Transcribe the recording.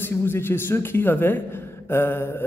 Si vous étiez ceux qui avaient